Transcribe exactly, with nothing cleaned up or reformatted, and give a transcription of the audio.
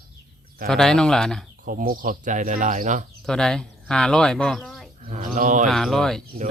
เท่าใดน้องหลานน่ะ ขอบมุกขอบใจหลายๆเนาะ เท่าใดห้าร้อยบ่ ร้อย ห้าร้อย ห้าร้อย โด